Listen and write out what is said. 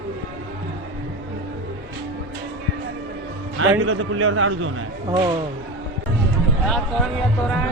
नाही दिलं तर पुढल्या वर्षी आडू जाऊ नाही. हो.